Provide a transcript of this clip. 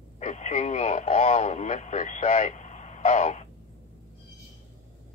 Continuing on with Mr. Shy. Oh.